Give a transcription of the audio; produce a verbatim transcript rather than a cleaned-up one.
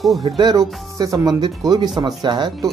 को हृदय रोग से संबंधित कोई भी समस्या है तो।